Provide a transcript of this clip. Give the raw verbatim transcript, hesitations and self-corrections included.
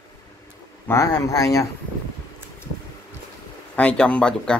Mã hai mươi hai nha, hai trăm ba mươi k.